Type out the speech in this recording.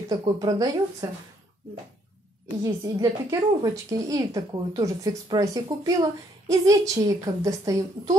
Такой продается. Есть и для пикировочки, и такой тоже в фикс-прайсе купила. Из ячеек как достаем.